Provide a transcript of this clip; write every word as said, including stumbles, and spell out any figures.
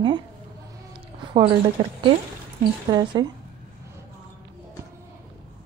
Fold करके इस तरह से।